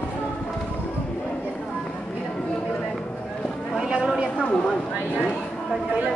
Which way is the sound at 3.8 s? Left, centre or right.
Centre.